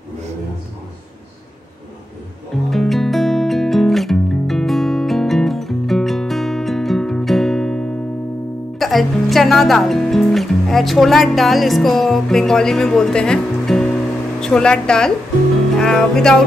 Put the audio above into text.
चना दाल, छोला दाल इसको बंगाली में बोलते हैं, छोला दाल विदाउट।